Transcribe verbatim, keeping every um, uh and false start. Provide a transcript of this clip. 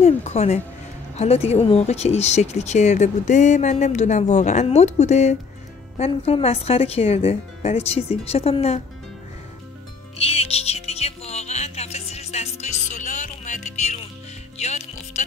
نمی‌کنه. حالا دیگه اون موقع که این شکلی کرده بوده، من نمی‌دونم واقعا مد بوده، من می‌کنم مسخره کرده برای چیزی، شاید هم نه. این یکی که دیگه واقعا رفته زیر دستگاه سولار اومده بیرون. یادم افتاد.